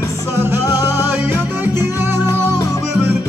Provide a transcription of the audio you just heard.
Sala, yo te quiero beber.